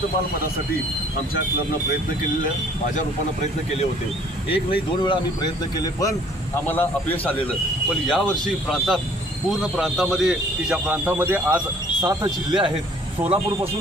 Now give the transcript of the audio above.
प्रांतपाल पदासाठी आमच्या क्लबनं प्रयत्न केलेले, माझ्या रूपानं प्रयत्न केले होते. एक नाही, दोन वेळा आम्ही प्रयत्न केले, पण आम्हाला अपयश आलेलं. पण यावर्षी प्रांतात, पूर्ण प्रांतामध्ये, की ज्या प्रांतामध्ये आज सात जिल्हे आहेत, सोलापूरपासून.